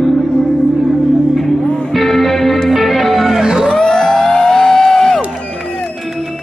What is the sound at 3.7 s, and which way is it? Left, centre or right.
Music, left.